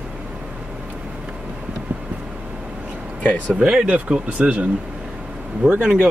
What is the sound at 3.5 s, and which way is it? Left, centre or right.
Speech, centre.